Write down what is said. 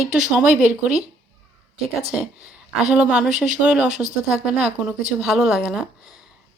একটু সময় বের করি, ঠিক আছে? আসলে মানুষের শরীর অসুস্থ থাকলে না কোনো কিছু ভালো লাগে না।